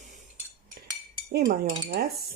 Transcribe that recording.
I majonez.